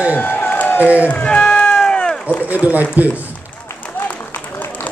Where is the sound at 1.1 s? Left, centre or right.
Left.